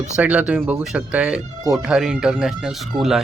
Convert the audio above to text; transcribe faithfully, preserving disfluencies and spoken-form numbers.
साईडला तुम्ही बघू शकताय, कोठारी इंटरनॅशनल स्कूल आहे.